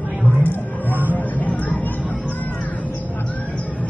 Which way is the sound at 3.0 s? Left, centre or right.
Left.